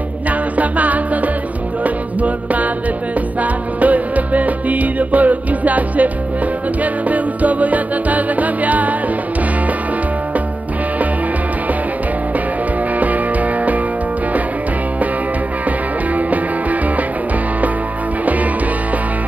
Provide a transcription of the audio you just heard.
Nada está mal, todo es forma de pensar. Estoy arrepentido por lo que hice ayer, pero lo que no me gustó voy a tratar de cambiar.